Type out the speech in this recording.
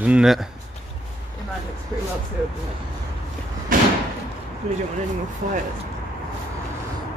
Isn't it? Yeah, mine looks pretty well sealed, doesn't it? Really don't want any more fires.